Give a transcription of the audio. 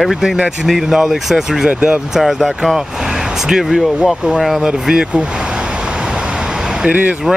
Everything that you need and all the accessories at dubsandtires.com. Let's give you a walk around of the vehicle. It is